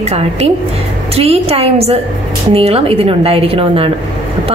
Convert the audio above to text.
കാട്ടി 3 ടൈംസ് നീളം ഇതിനുണ്ടായിരിക്കണമെന്നാണ്. അപ്പോൾ